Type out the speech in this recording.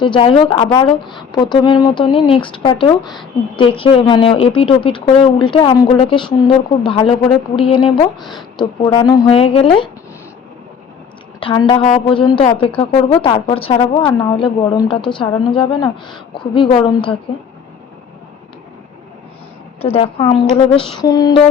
তো যাই হোক, আবারও প্রথমের মতনই নেক্সট পার্টেও দেখে মানে এপিট ওপিট করে উল্টে আমগুলোকে সুন্দর খুব ভালো করে পুড়িয়ে নেব। তো পোড়ানো হয়ে গেলে ঠান্ডা হওয়া পর্যন্ত অপেক্ষা করব, তারপর ছাড়াবো। আর না হলে গরমটা তো ছাড়ানো যাবে না, খুবই গরম থাকে। তো দেখো আমগুলো বেশ সুন্দর।